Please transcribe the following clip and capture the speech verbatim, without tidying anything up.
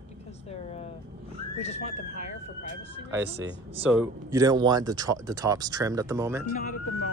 Because they're, uh, we just want them higher for privacy reasons. I see. So you didn't want the, the tops trimmed at the moment? Not at the moment.